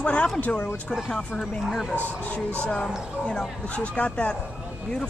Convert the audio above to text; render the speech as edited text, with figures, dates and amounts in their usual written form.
What happened to her, which could account for her being nervous. She's, you know, she's got that beautiful.